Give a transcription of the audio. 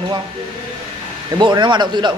Đúng không? Cái bộ này nó hoạt động tự động.